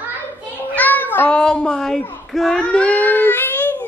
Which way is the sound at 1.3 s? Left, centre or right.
Centre.